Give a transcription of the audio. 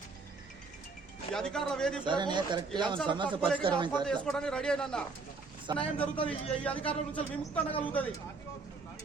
ఈ అధికారుల వేధింపులకు, ఈ లంచాలకు తట్టుకోలేక ఆత్మహత్య చేసుకోవడానికి రెడీ అయినా న్యాయం జరుగుతుంది. ఈ అధికారుల నుంచి విముక్తి కలుగుతుంది.